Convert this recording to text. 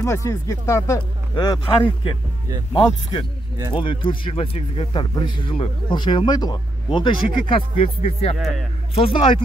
28 гектарды қар еткен, мал түскен. Ол 428 гектар бірінші жылы қоршай алмайды ғой. Ол да жеке кәсіпкер сіздер сияқты. Сосын айтып.